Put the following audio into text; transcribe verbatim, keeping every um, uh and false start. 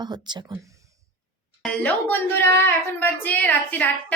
হচ্ছে এখন। হ্যালো বন্ধুরা, এখন বাজে রাত্রির আটটা।